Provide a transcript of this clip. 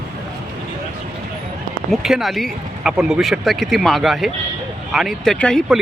मुख्य नाली आपण बघू शकता किती मागं आहे आणि त्याच्याही पलीकडे.